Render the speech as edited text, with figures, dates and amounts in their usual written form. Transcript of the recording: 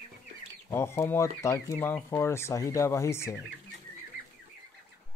অসমত টাৰ্কি মাংসৰ চাহিদা বাঢ়িছে।